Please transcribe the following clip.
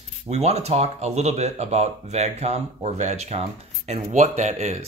We want to talk a little bit about VAGCOM or VAGCOM and what that is.